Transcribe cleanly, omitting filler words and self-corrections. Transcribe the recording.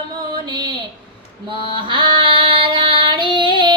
મુનિ મહારાણી.